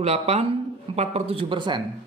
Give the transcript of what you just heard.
8 4/7%.